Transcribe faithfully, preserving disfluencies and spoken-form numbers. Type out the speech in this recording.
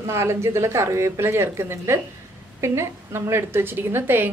നാലഞ്ച് ഇതിൽ കറിവേപ്പില ചേർക്കുന്നുണ്ട്. പിന്നെ നമ്മൾ എടുത്തു വെച്ചിരിക്കുന്ന തേങ്ങ.